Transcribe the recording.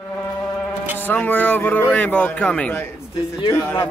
Somewhere over the rainbow coming. Use my